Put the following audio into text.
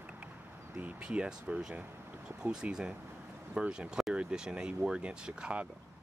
The PS version, the postseason version, player edition that he wore against Chicago.